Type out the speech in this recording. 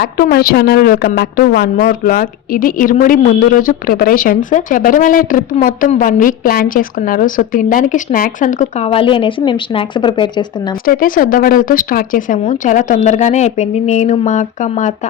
Back to my channel, welcome back to one more vlog. ఇది ఇరుముడి ముందు రోజు preparations. Sabarimala trip మొత్తం 1 వీక్ ప్లాన్ చేసుకున్నారు. సో తినడానికి స్నాక్స్ అందుకు కావాలి అనేసి మేము స్నాక్స్ ప్రిపేర్ చేస్తున్నాం. ఫస్ట్ అయితే సొద్దవడలతో స్టార్ట్ చేసాము. చాలా తొందరగానే అయిపోయింది. నేను, మా అక్క, మా అత్త